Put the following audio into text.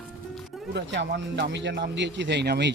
পুকুর আছে, আমি যে নাম দিয়েছি সেই নামেই।